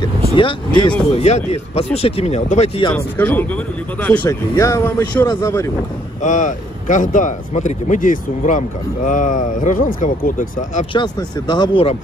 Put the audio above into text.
Я действую. Послушайте меня, вот давайте я вам скажу. Я вам говорю, либо да, Слушайте, я вам еще раз говорю. Когда, смотрите, мы действуем в рамках Гражданского кодекса, а в частности договором.